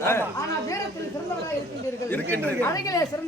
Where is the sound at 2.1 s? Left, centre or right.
Left.